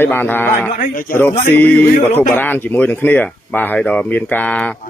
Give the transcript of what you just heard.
បានថារកស៊ីវត្ថុបុរាណជាមួយនឹងគ្នា បាទ ហើយដល់មានការ